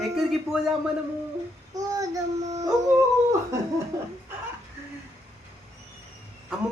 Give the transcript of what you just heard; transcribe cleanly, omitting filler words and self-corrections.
ఎక్కడికి పోదాం మనము? పోదాము. అమ్మ.